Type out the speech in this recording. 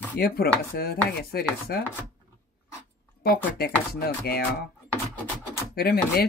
옆으로 어슷하게 썰어서 볶을 때 같이 넣을게요. 그러면 매일